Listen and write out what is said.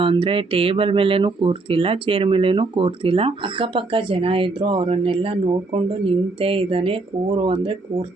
ಅಂದರೆ table ಮೇಲೇನೂ ಕೂರ್ತಿಲ್ಲ, chair ಮೇಲೇನೂ ಕೂರ್ತಿಲ್ಲ. ಅಕ್ಕಪಕ್ಕ ಜನ ಇದ್ದರು, ಅವರನ್ನೆಲ್ಲ ನೋಡಿಕೊಂಡು ನಿಂತೇ ಇದ್ದಾನೆ. ಕೂರು ಅಂದರೆ ಕೂರ್ತಾ.